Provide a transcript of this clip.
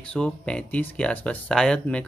135 के आसपास शायद, मैं।